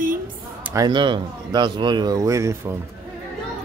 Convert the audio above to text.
I know, that's what you were waiting for.